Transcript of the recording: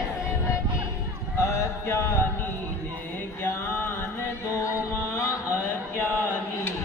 अज्ञानी ने ज्ञान दो माँ, अज्ञानी।